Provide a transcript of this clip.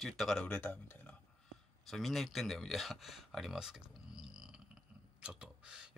言ったから売れたみたいな。それみんな言ってんだよみたいな、ありますけど、ちょっと。